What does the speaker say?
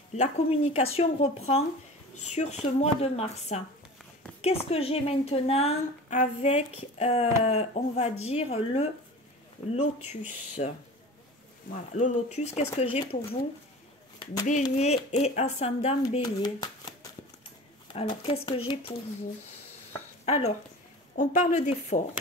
La communication reprend sur ce mois de mars. Qu'est-ce que j'ai maintenant avec, on va dire, le lotus? Voilà, le lotus, qu'est-ce que j'ai pour vous? Bélier et ascendant bélier. Alors, qu'est-ce que j'ai pour vous? Alors, on parle d'effort.